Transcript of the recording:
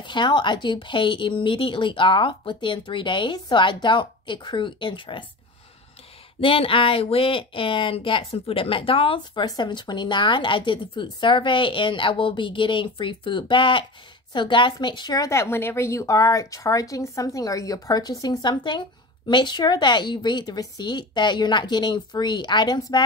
Account, I do pay immediately off within 3 days, so I don't accrue interest. Then I went and got some food at McDonald's for $7.29. I did the food survey and I will be getting free food back. So guys, make sure that whenever you are charging something or you're purchasing something, make sure that you read the receipt, that you're not getting free items back.